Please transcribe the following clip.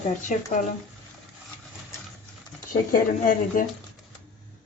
Çırpalım. Şekerim eridi.